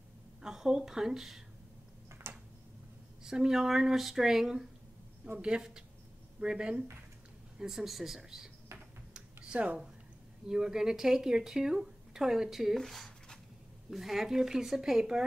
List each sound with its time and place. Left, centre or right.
0.4 s speech: centre
2.3 s a sound: right
3.3 s speech: centre
9.1 s computer keyboard: right
10.5 s speech: centre